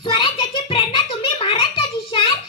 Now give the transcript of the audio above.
स्वराज्याची प्रेरणा तुम्ही, महाराष्ट्राची शान.